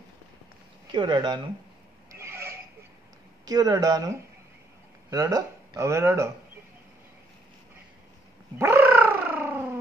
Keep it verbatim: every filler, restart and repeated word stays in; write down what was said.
કયો રડાનું? કયો રડાનું? રડો હવે, રડો.